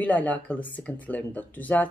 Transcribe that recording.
Ile alakalı sıkıntılarını da düzelt.